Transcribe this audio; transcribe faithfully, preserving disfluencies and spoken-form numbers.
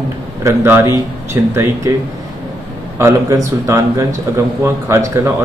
रंगदारी, छिनतई के आलमगंज, सुल्तानगंज, अगमकुआं, खाजकला और।